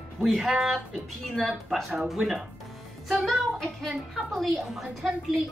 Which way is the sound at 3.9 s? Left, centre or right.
Centre.